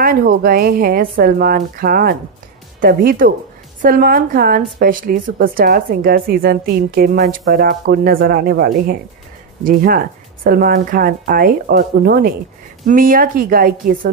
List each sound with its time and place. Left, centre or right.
0.0 s a woman's voice: right